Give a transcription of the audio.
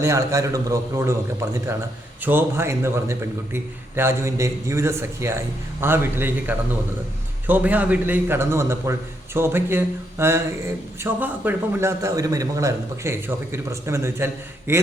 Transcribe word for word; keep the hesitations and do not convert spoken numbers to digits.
ആൾക്കാരോടും ബ്രോക്കറോടും ഒക്കെ പറഞ്ഞിട്ടാണ് ശോഭ എന്ന് പറഞ്ഞ പെൺകുട്ടി രാജുവിന്റെ ജീവിത സഖിയായി ആ വീട്ടിലേക്ക് കടന്നു വന്നത്. ശോഭ ആ വീട്ടിലേക്ക് കടന്നു വന്നപ്പോൾ ശോഭയ്ക്ക് ശോഭ കുഴപ്പമില്ലാത്ത ഒരു മരുമകളായിരുന്നു. പക്ഷേ ശോഭയ്ക്കൊരു പ്രശ്നമെന്ന് വെച്ചാൽ ഏത്.